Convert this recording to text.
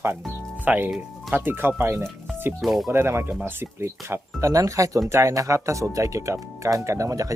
ปั่นใส่พลาสติกเข้าไปเนี่ย10 โลก็ได้น้ำมันกลับมา 10 ลิตรครับดังนั้นใครสนใจนะครับ ถ้าสนใจเกี่ยวกับการกลั่นน้ำมันจากข